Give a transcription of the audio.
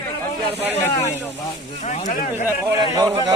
11 12.